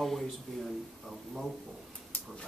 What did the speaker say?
Always been a local provider.